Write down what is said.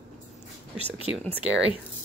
You're so cute and scary.